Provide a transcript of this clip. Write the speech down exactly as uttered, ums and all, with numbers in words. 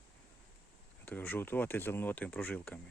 Так, жовтуватий з зеленуватими прожилками.